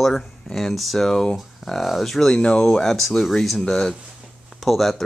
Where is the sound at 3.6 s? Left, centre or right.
Centre.